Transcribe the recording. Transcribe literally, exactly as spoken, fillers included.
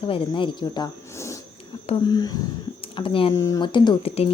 വരുന്നതായിരിക്കും കേട്ടോ. അപ്പം അപ്പം ഞാൻ മുറ്റം തൂത്തിട്ട് ഇനി.